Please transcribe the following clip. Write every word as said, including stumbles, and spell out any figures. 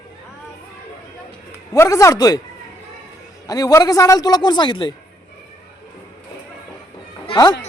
वर्ग झाडतोय. आणि वर्ग झाडायला तुला कोण सांगितलंय? हा?